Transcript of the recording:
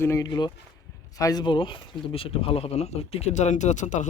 2 নং ইটগুলো সাইজ বড়, কিন্তু বেশি একটা ভালো হবে না। তবে টিকিট যারা নিতে যাচ্ছেন তারা।